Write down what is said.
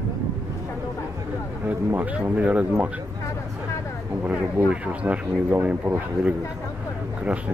Red Max, автомобиль Red Max. Образа будущего с нашим недавним прошлым, Великой Красной.